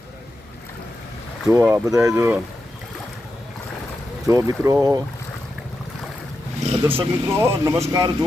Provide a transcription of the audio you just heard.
જો આ બધા જો મિત્રો, દર્શક મિત્રો નમસ્કાર. જો.